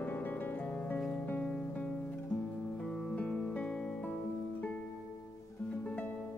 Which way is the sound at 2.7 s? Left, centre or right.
Centre.